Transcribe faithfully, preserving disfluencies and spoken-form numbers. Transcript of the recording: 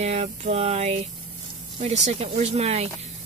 By, wait a second, where's my